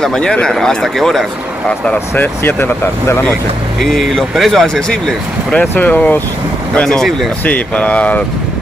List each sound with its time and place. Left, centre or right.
0.0 s speech: centre
2.1 s speech: left
3.8 s speech: centre
5.6 s speech: left
6.7 s speech: centre
7.4 s speech: left